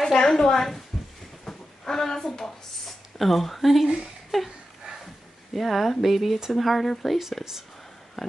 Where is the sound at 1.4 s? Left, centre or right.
Centre.